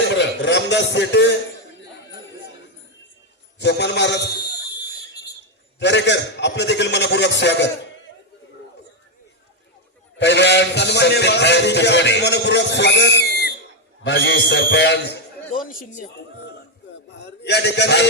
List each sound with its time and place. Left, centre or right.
0.1 s a sound: left
3.6 s a man's voice: left
5.8 s a man's voice: left
10.2 s a man's voice: left
17.1 s a man's voice: left